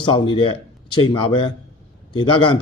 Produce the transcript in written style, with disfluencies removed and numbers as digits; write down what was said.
ဆောင်နေတဲ့အချိန်မှာပဲ ဒေသခံ